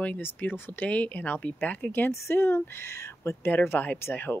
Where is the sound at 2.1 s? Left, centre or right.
Left.